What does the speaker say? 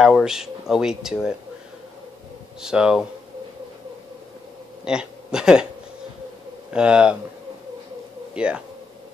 Hours a week to it. So, yeah. Yeah.